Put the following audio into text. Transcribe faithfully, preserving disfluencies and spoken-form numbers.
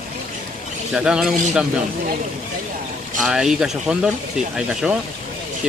Se la está ganando como un campeón. Ahí cayó Hondor. Sí, ahí cayó.